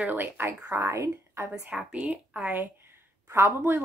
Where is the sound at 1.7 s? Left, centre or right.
Centre.